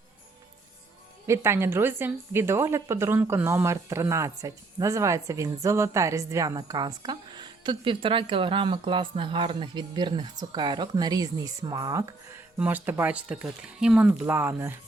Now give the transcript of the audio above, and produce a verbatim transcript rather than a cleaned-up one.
Вітання, друзі! Відеогляд подарунку номер тринадцять. Називається він «Золота різдвяна казка». Тут півтора кілограми класних гарних відбірних цукерок на різний смак. Ви можете бачити тут і монблани,